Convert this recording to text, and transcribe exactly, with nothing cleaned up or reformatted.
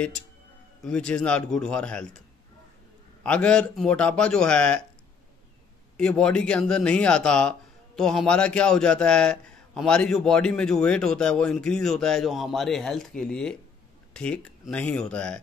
Which is not good for health. अगर मोटापा जो है ये बॉडी के अंदर नहीं आता तो हमारा क्या हो जाता है, हमारी जो बॉडी में जो वेट होता है वो इंक्रीज़ होता है, जो हमारे हेल्थ के लिए ठीक नहीं होता है।